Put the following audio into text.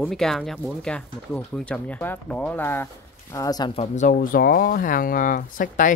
40k nhá, 40k một cái hộp hương trầm nha. Bác đó là sản phẩm dầu gió hàng xách tay.